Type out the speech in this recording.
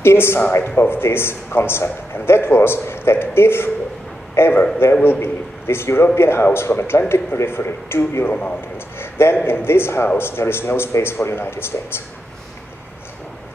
Inside of this concept, and that was that if ever there will be this European house from Atlantic periphery to Ural Mountains, then in this house there is no space for United States.